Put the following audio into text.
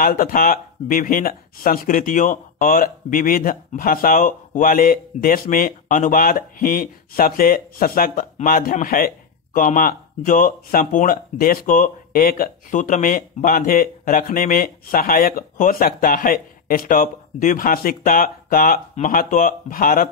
तथा विभिन्न संस्कृतियों और विविध भाषाओं वाले देश में अनुवाद ही सबसे सशक्त माध्यम है, जो संपूर्ण देश को एक सूत्र में बांधे रखने में सहायक हो सकता है। स्टॉप। द्विभाषिकता का महत्व भारत।